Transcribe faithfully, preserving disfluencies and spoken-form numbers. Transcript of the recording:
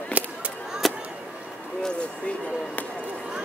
দুই হাজার।